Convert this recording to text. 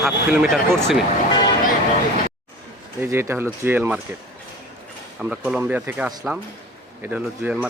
Half kilometre পশ্চিমে। এই যে এটা হলো জুয়েল মার্কেট। আমরা কলম্বিয়া থেকে আসলাম, এটা হলো জুয়েল মার্কেট।